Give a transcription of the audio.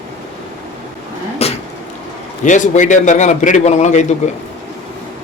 இயேசு போயிட்டே இருந்தாருங்க. அந்த பின்னாடி போனவங்களாம் கை தூக்கு.